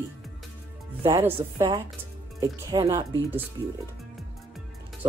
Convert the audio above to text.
That is a fact. It cannot be disputed. So